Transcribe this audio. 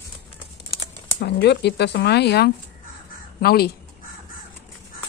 Lanjut kita semai yang nauli.